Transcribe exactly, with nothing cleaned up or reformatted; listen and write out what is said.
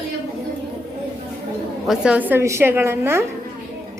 ಹೊಸ ಹೊಸ ವಿಷಯಗಳನ್ನು.